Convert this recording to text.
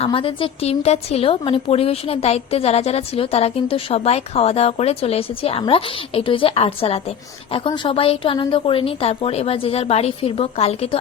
আমাদের যে টিমটা ছিল, মানে পরিবেশনের দায়িত্বে যারা যারা ছিল, তারা কিন্তু সবাই খাওয়া দাওয়া করে চলে এসেছি আমরা একটু যে আটচালাতে। এখন সবাই একটু আনন্দ করে নিই, তারপর এবার যে যার বাড়ি ফিরবো। কালকে তো